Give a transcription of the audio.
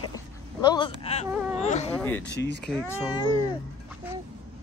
Lola's out. You get cheesecake somewhere.